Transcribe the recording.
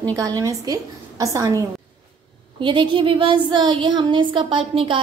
निकालने में इसकी आसानी हो। ये देखिए व्यूअर्स, ये हमने इसका पल्प निकाल।